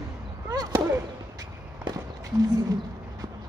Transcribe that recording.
Zero.